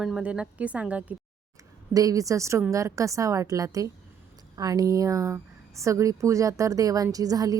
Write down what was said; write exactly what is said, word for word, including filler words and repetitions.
मध्ये नक्की सांगा की देवीचा शृंगार कसा वाटला ते. आणि सगळी पूजा तर देवांची झाली.